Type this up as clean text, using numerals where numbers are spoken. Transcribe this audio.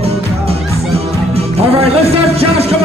All right, let's have Josh come.